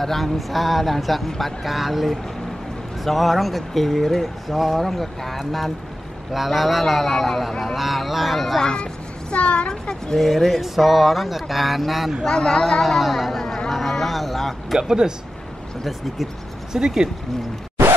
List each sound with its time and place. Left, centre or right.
0.0 s speech: centre
7.6 s speech: centre
9.3 s a child's voice: left
9.7 s speech: left
10.1 s speech: centre
10.6 s speech: centre
12.3 s speech: left
12.8 s speech: centre
14.8 s speech: right
16.7 s speech: centre